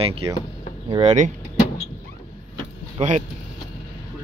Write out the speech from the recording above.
Thank you. You ready? Go ahead.